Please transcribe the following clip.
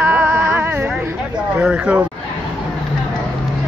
Very cool.